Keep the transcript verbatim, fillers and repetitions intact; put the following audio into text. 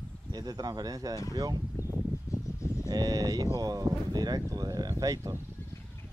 Es de transferencia de embrión, eh, hijo directo de Benfeito.